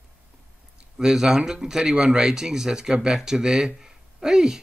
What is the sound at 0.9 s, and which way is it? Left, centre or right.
Speech, centre.